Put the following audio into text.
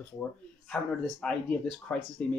Before, haven't heard of this idea of this crisis they may.